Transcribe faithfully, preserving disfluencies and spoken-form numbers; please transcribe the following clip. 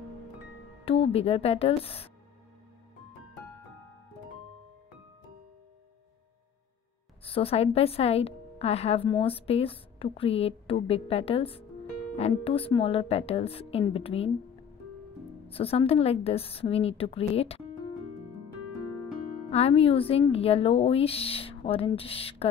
two bigger petals. So side by side I have more space to create two big petals and two smaller petals in between. So something like this we need to create. I'm using yellowish orangish color.